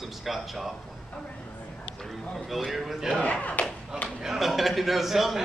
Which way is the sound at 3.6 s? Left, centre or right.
Left.